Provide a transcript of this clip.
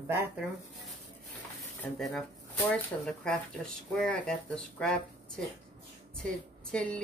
Bathroom. And then of course in the Crafter Square, I got the Scraptilly.